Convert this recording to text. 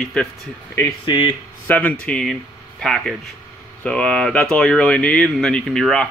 AC17 package. So that's all you really need, and then you can be rocking.